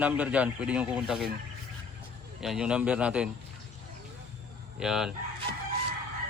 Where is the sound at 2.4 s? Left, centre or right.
Centre.